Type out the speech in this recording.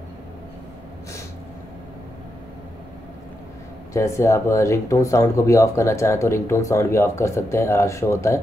जैसे आप ringtone sound को भी ऑफ़ करना चाहें तो रिंगटोन साउंड भी ऑफ़ कर सकते हैं, शो होता है।